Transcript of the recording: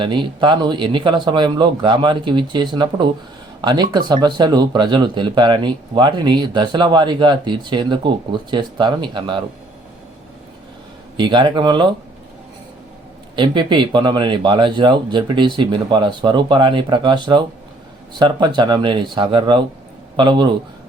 తాను ఎన్నికల సమయంలో గ్రామానికి విచ్చేసినప్పుడు అనేక సమస్యలు ప్రజలు తెలిపారని, వాటిని దశల వారీగా తీర్చేందుకు కృషి చేస్తానని అన్నారు. ఈ కార్యక్రమంలో ఎంపీపీ పొన్నమనేని బాలాజీరావు, జడ్పీటీసీ మినుపాల స్వరూపరాణి ప్రకాశ్రావు, సర్పంచ్ అన్నంనేని సాగర్రావు, పలువురు.